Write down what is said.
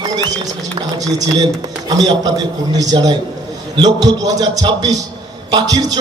শেখ হাসিনা হাসিয়েছিলেন। আমি আপনাদের কুর্নিশ জানাই। লক্ষ্য 2026 পাখির।